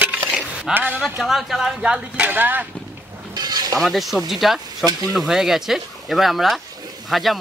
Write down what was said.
হ্যাঁ দাদা চালাও চালাও, আমি জাল দিচ্ছি দাদা। আমাদের সবজিটা সম্পূর্ণ হয়ে গেছে। এবার আমরা ভাজা।